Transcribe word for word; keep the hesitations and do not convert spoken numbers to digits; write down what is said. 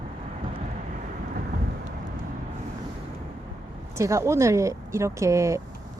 제가 오늘 이렇게.